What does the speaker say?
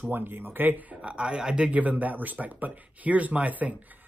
One game, okay? I did give them that respect, but here's my thing.